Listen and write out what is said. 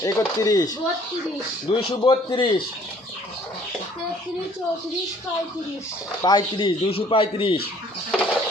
31। 32। 232। 33, 34, 35। 35, 235।